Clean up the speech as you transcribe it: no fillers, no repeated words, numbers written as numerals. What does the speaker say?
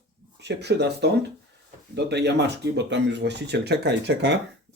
Się przyda stąd do tej Yamaszki, bo tam już właściciel czeka i czeka.